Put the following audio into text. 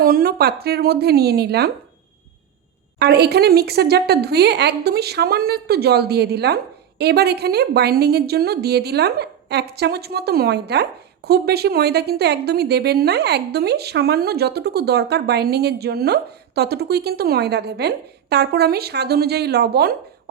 অন্য পাত্রের মধ্যে নিয়ে নিলাম। আর এখানে মিক্সার জারটা ধুয়ে একদমই সামান্য একটু জল দিয়ে দিলাম। এবার এখানে বাইন্ডিংয়ের জন্য দিয়ে দিলাম 1 চামচ মতো ময়দা। খুব বেশি ময়দা কিন্তু একদমই দেবেন না, একদমই সামান্য যতটুকু দরকার বাইন্ডিংয়ের জন্য ততটুকুই কিন্তু ময়দা দেবেন। তারপর আমি স্বাদ অনুযায়ী লবণ,